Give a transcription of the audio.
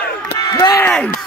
Nice!